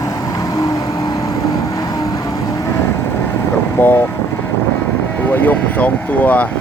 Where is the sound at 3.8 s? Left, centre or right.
Left.